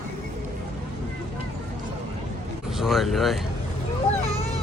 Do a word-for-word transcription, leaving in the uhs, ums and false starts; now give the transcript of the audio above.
જોઈ લ્યો.